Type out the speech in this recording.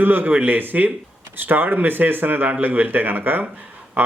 లోకి వెళ్ళేసి starved message అనే దాంట్లోకి వెళ్తే కనుక.